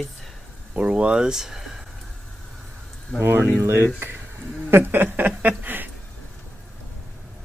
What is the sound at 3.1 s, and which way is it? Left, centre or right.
Speech, right.